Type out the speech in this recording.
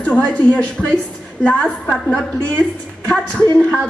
Du heute hier sprichst. Last but not least, Katrin.